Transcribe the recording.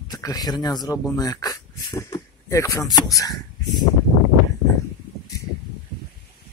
Така херня зроблена, як французи.